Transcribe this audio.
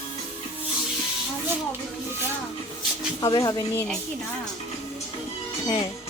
ভালো হবে কি এটা? হবে হবে, নিয়ে নে। একই না? হ্যাঁ।